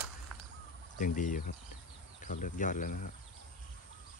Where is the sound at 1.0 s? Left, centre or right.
Left.